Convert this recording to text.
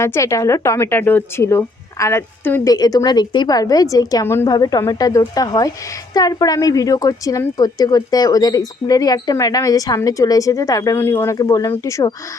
হচ্ছে এটা হলো টমেটো দৌড় ছিল। আর তোমরা দেখতেই পারবে যে কেমনভাবে টমেটো দৌড়টা হয়। তারপর আমি ভিডিও করছিলাম, করতে করতে ওদের স্কুলেরই একটা ম্যাডাম এই যে সামনে চলে এসেছে। তারপরে আমি ওনাকে বললাম একটু।